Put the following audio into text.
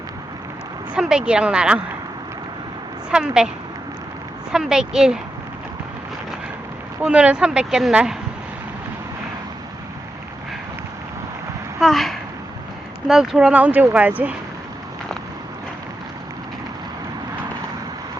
300이랑 나랑 300, 301. 오늘은 300 깬 날. 아, 나도 돌 하나 얹고 가야지.